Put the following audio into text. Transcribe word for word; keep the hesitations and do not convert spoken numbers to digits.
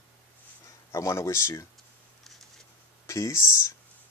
I want to wish you peace.